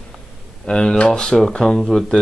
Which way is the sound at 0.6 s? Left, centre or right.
Centre.